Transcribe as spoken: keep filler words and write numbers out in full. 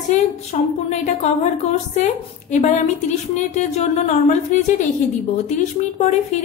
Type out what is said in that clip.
সম্পূর্ণ এটা কভার করছে। এবার আমি তিরিশ মিনিটের জন্য নর্মাল ফ্রিজে রেখে দিব। তিরিশ মিনিট পরে ফিরে।